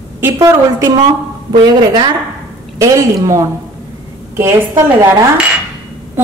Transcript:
Y por último voy a agregar el limón, que esto le dará